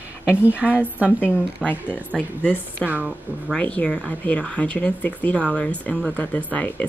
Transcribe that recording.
And he has something like this style right here. I paid $160, and look at this site.